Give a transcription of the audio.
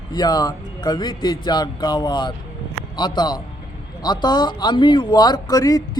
या कवितेच्या गावात. आता आता आम्ही वारकरी.